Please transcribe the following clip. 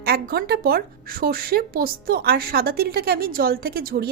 1 ঘন্টা পর সর্ষে, পোস্ত আর সাদা তিলটাকে আমি জল থেকে ঝরিয়ে